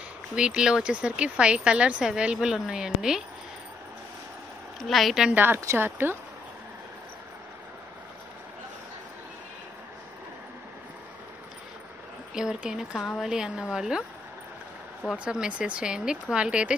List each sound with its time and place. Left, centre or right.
0.4 s a woman's voice: centre
4.7 s a woman's voice: centre
5.3 s speech: right
12.4 s a woman's voice: centre
13.0 s a woman's voice: centre
13.3 s a woman's voice: centre
15.1 s a woman's voice: centre